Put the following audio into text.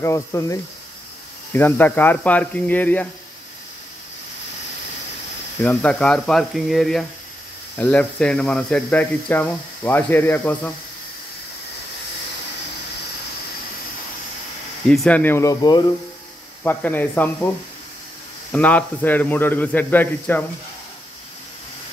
వస్తుంది. ఇదంతా car parking area. ఇదంతా car parking area. Left side మనం సెట్ బ్యాక్ ఇచ్చాము వాష్ ఏరియా కోసం. ఈశాన్యంలో బోరు, పక్కనే sump. North side 3 అడుగులు సెట్ బ్యాక్ ఇచ్చాము.